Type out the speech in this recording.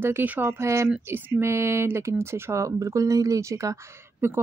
की शॉप है इसमें, लेकिन इनसे शॉप बिल्कुल नहीं लीजिएगा।